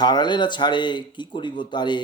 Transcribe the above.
ছাড়ালে না ছাড়ে কি করিব তারে।